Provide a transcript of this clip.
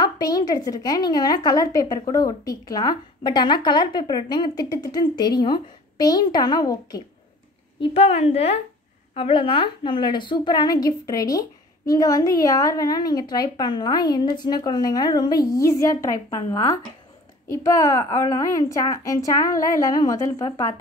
நான் பெயிண்ட் எடுத்திருக்கேன். நீங்கள் வேணால் கலர் பேப்பர் கூட ஒட்டிக்கலாம். பட் ஆனால் கலர் பேப்பர் ஒட்டினா திட்டு திட்டுன்னு தெரியும். பெயிண்ட் ஆனால் ஓகே. இப்போ வந்து அவ்வளோதான், நம்மளோட சூப்பரான கிஃப்ட் ரெடி. நீங்கள் வந்து யார் வேணாலும் நீங்கள் ட்ரை பண்ணலாம். எந்த சின்ன குழந்தைங்களாலும் ரொம்ப ஈஸியாக ட்ரை பண்ணலாம். இப்போ அவ்வளோதான். என் சேனலில் எல்லாமே முதல்ல போய் பார்த்து.